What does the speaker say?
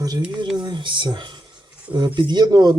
Перевірили, все. Під'єднував.